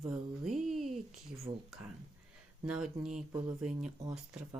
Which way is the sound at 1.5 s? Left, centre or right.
Right.